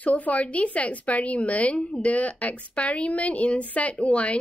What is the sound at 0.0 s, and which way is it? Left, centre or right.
Speech, left.